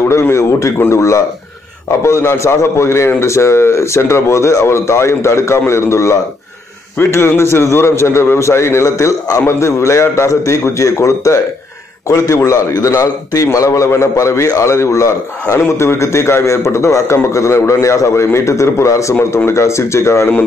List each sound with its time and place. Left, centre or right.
0.1 s a man's voice: left
7.2 s a man's voice: left
8.8 s a man's voice: left
9.5 s a man's voice: left
12.4 s a man's voice: left
15.8 s a man's voice: left